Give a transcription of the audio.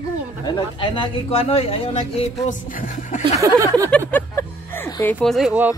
Ay nag-ikuanoy, ayaw nag-ipos. Eh, post eh, wow.